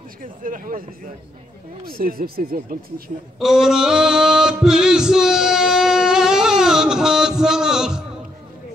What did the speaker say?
وربي سامحتخ.